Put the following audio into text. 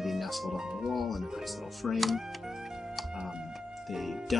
Be nestled on the wall in a nice little frame. They